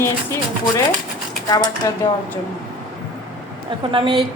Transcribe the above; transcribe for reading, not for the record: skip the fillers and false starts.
নিয়েছি উপরে কাভারটা দেওয়ার জন্য। এখন আমি এই